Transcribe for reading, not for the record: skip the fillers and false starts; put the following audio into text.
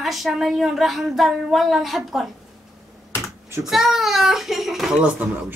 10 مليون راح نضل والله نحبكم. شكرا. خلصنا من أبو.